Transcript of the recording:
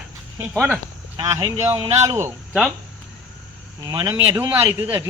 હો ને. હાહરીમ જવા હું ના આલું. ચમ? મને મેઢું મારી તું તો હજુ.